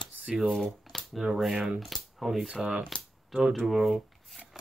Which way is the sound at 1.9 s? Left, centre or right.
Centre.